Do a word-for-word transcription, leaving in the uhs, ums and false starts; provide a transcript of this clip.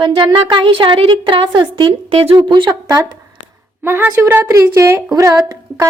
पण ज्यांना काही शारीरिक त्रास असतील ते झोपू शकतात. महाशिवरात्रीचे व्रत.